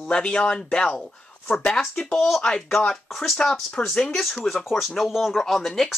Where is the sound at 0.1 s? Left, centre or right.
Left.